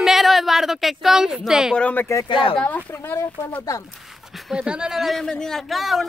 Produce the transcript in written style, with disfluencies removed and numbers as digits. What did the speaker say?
Primero, Eduardo, que conste. No, por eso me quedé callado. Las damas primero y después los damos. Pues dándole la bienvenida a cada una.